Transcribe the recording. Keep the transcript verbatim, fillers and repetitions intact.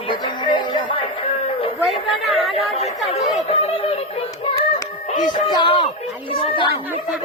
ಬೈಬೇಡ, ಆಡೋದು ತಡಿ. ಕೃಷ್ಣ. ಅಲ್ಲಿ ಹೋಗ.